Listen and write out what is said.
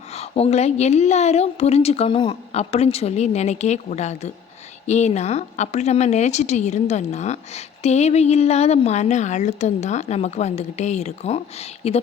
உங்களை எல்லாரும் புரிஞ்சுக்கணும் அப்படின்னு சொல்லி நினைக்கவே கூடாது. ஏன்னா அப்படி நம்ம நினச்சிட்டு இருந்தோன்னா தேவையில்லாத மன அழுத்தம் தான் நமக்கு வந்துக்கிட்டே இருக்கும். இதை.